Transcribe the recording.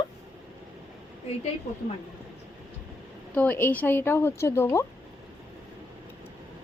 এইটাই প্রথম আগে। তো এই শাড়িটাও হচ্ছে দেবো।